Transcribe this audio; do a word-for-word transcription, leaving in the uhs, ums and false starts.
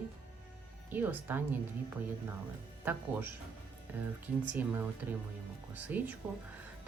І останні дві поєднали. Також в кінці ми отримуємо косичку.